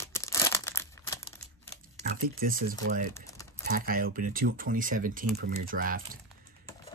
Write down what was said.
I think this is what pack I opened in 2017 Premier Draft.